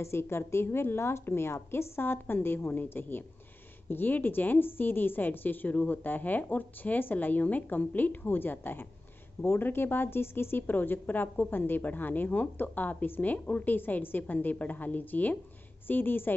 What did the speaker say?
से करते हुए लास्ट में आपके 7 फंदे होने चाहिए। ये डिजाइन सीधी साइड से शुरू होता है और 6 सिलाइयों में कंप्लीट हो जाता है। बॉर्डर के बाद जिस किसी प्रोजेक्ट पर आपको फंदे बढ़ाने हों तो आप इसमें उल्टी साइड से फंदे बढ़ा लीजिए, सीधी साइड।